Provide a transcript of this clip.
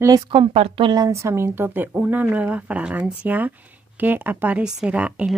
Les comparto el lanzamiento de una nueva fragancia que aparecerá en